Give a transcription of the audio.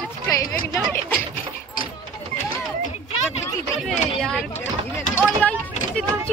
कुछ कहे नहीं। अरे यार।